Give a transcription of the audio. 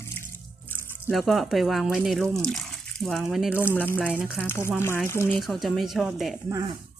แล้วก็ไปวางไว้ในร่ม วางไว้ในร่มลำไรนะคะ เพราะว่าไม้พวกนี้เขาจะไม่ชอบแดดมาก